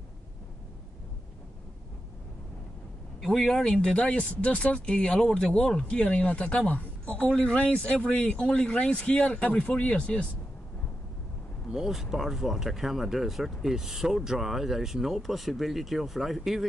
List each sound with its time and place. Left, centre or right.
3.2 s speech: centre
11.7 s speech: centre